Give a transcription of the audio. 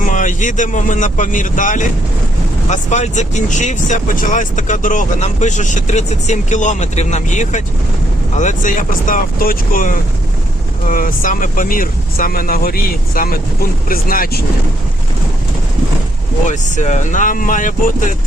Їдемо ми на Памір далі. Асфальт закінчився, почалась така дорога. Нам пише, що 37 кілометрів нам їхати. Але це я поставив точку саме Памір, саме на горі, саме пункт призначення. Ось, нам має бути.